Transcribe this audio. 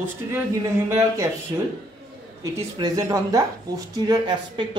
Posterior glenohumeral capsule, it is present on the posterior aspect.